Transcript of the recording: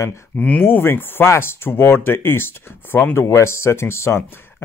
Moving fast toward the east from the west setting sun.